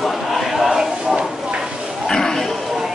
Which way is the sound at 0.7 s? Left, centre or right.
Right.